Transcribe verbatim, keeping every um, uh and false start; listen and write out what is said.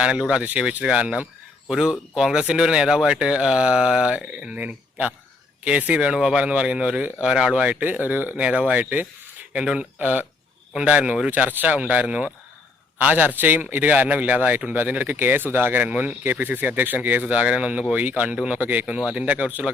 ചാനലിലൂടെ അധിക്ഷേപിച്ചത് കാരണം ഒരു കോൺഗ്രസിന്റെ ഒരു നേതാവായിട്ട്, ആ, എനിക്ക് ആ കെ സി വേണുഗോപാൽ എന്ന് പറയുന്ന ഒരു ഒരാളുമായിട്ട്, ഒരു നേതാവുമായിട്ട് എന്തു ഉണ്ടായിരുന്നു, ഒരു ചർച്ച ഉണ്ടായിരുന്നു. ആ ചർച്ചയും ഇത് കാരണം ഇല്ലാതായിട്ടുണ്ട്. അതിന്റെ ഇടയ്ക്ക് കെ സുധാകരൻ, മുൻ K P C C അധ്യക്ഷൻ കെ സുധാകരൻ ഒന്ന് പോയി കണ്ടു എന്നൊക്കെ കേൾക്കുന്നു. അതിന്റെ കുറിച്ചുള്ള.